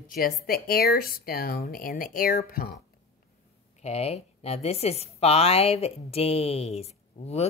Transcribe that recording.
Just the Airstone and the air pump. Okay, now this is 5 days. Look.